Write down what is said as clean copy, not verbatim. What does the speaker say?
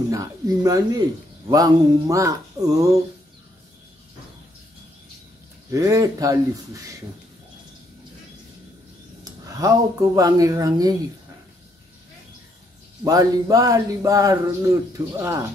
Na imane wanguma'ö, "He talifusö, haogö wangera-ngera, bali-bali barö dötö'a,